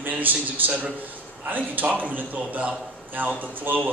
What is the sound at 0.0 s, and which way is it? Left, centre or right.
A man's voice, right.